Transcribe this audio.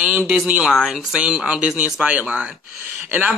Disney line, same Disney inspired line. And I've